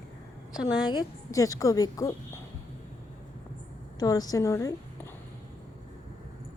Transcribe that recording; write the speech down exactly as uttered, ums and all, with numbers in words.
ಚೆನ್ನಾಗಿ ಜಜ್ಕೋಬೇಕು. ತೋರಿಸ್ತೀನಿ ನೋಡಿರಿ.